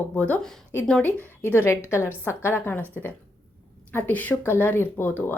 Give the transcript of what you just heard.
ಹೋಗ್ಬೋದು. ಇದು ನೋಡಿ, ಇದು ರೆಡ್ ಕಲರ್ ಸಕ್ಕತ್ತಾಗಿ ಕಾಣಿಸ್ತಿದೆ. ಆ ಟಿಶ್ಯೂ ಕಲರ್ ಇರ್ಬೋದು.